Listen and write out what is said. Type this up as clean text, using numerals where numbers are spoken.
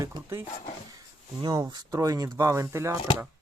Крутий. У нього встроєні два вентилятора.